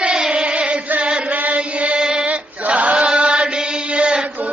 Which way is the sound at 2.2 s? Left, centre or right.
Right.